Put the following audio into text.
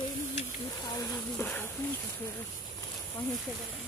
E pausa o vídeo um pouquinho, porque quando a gente chegar lá.